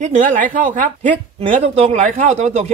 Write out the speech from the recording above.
ทิศเหนือไหลเข้าครับทิศเหนือตรงๆไหลเข้าตะวันตก